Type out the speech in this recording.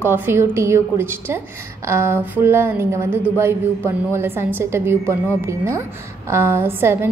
காஃபியோ டீயோ குடிச்சிட்டு ஃபுல்லாக நீங்கள் வந்து துபாய் வியூ பண்ணணும் இல்லை சன்செட்டை வியூ பண்ணணும் அப்படின்னா 7.